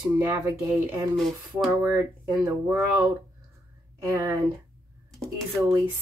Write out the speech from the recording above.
To navigate and move forward in the world and easily.